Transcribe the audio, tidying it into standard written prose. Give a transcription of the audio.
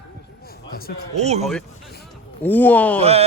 오. 예. 우와.